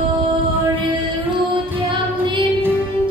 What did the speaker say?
Rilru thianghlim.